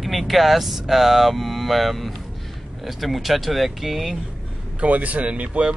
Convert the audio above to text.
Técnicas, este muchacho de aquí, como dicen en mi pueblo.